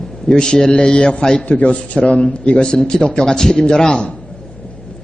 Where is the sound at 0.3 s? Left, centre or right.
Centre.